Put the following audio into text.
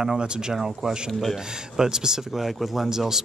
I know that's a general question, but specifically like with Lenzelle